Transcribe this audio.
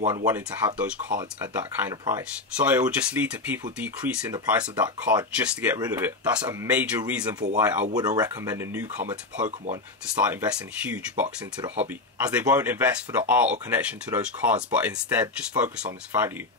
Wanting to have those cards at that kind of price. So it will just lead to people decreasing the price of that card just to get rid of it. That's a major reason for why I wouldn't recommend a newcomer to Pokemon to start investing huge bucks into the hobby, as they won't invest for the art or connection to those cards, but instead just focus on its value.